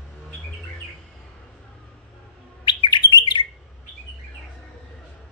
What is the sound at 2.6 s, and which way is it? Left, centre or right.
Bird, left.